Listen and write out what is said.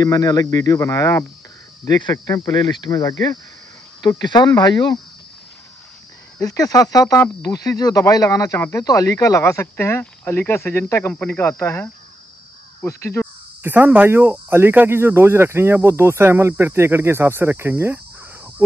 मैंने अलग वीडियो बनाया, आप देख सकते हैं प्ले लिस्ट में जाके। तो किसान भाइयों, इसके साथ साथ आप दूसरी जो दवाई लगाना चाहते हैं तो अलीका लगा सकते हैं। अलीका सिजेंटा कंपनी का आता है। उसकी जो किसान भाइयों अलीका की जो डोज रखनी है वो 200 ml प्रति एकड़ के हिसाब से रखेंगे।